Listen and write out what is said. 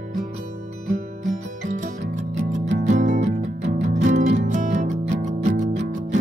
(no speech)